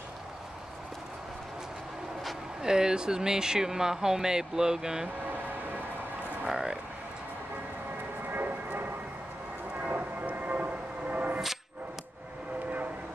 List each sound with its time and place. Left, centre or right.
2.6 s speech: centre
6.4 s a sound: centre
8.3 s vehicle: right
9.8 s train: right